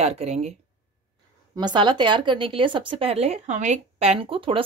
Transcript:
तैयार करेंगे। मसाला तैयार करने के लिए सबसे पहले हम एक पैन को थोड़ा